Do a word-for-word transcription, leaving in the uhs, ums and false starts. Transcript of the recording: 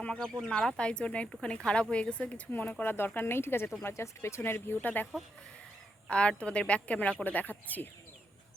জামা কাপড় নাড়া, তাই জন্য একটুখানি খারাপ হয়ে গেছে, কিছু মনে করার দরকার নেই, ঠিক আছে? তোমরা জাস্ট পেছনের ভিউটা দেখো, আর তোমাদের ব্যাক ক্যামেরা করে দেখাচ্ছি।